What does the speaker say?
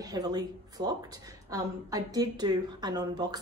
Heavily flocked. I did do an unboxing.